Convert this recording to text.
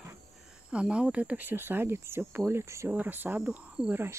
Она вот это все садит, все полит, все рассаду выращивает.